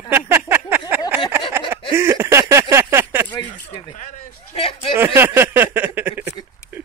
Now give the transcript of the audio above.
Fucking stupid.